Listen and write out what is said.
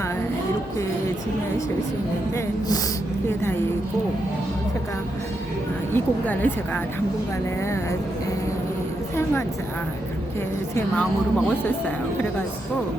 이렇게 지내실 수 있는데 그게 다 있고 제가 이 공간을 제가 당분간은 사용하자 그렇게 제 마음으로 먹었었어요. 그래가지고.